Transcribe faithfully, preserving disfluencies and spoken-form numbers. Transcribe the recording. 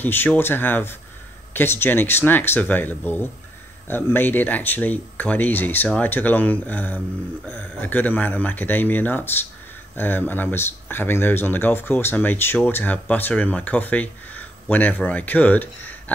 Making sure to have ketogenic snacks available uh, made it actually quite easy. So I took along um, a good amount of macadamia nuts, um, and I was having those on the golf course. I made sure to have butter in my coffee whenever I could.